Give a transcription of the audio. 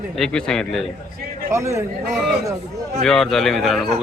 21 सांगितलेले. चालू आहे, व्यवहार चालू आहे अजून. व्यवहार झाले मित्रांनो, बघू.